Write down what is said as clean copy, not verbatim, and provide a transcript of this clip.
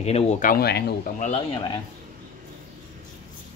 Cái nuôi bồ công các bạn, nuôi bồ công nó lớn nha bạn.